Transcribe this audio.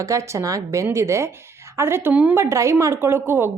ಚೆನ್ನಾಗಿ ಬೆಂದಿದೆ. ಆದರೆ ತುಂಬ ಡ್ರೈ ಮಾಡ್ಕೊಳ್ಳೋಕ್ಕೂ.